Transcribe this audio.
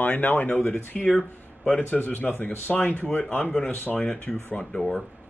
Now I know that it's here, but it says there's nothing assigned to it. I'm going to assign it to front door.